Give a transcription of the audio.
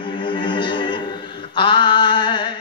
I.